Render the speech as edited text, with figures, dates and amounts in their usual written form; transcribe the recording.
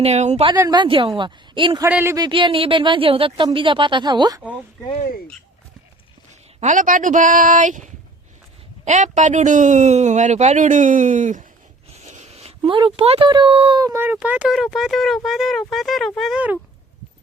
ને હું પાડન બાંધી આવું, ઈન ખડેલી બે પિયની એ બેન બાંધી આવું, તો તમે બીજા પાતા થાવ હો. ઓકે. હાલો પાડુભાઈ, એ પાડુડું, મારું પાડુડું, મારું પાદુડું, મારું પાદુડું, પાદુડું, પાદુડું, પાદુડું, પાદુડું.